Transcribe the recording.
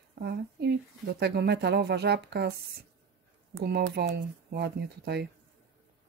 I do tego metalowa żabka z gumową, ładnie tutaj.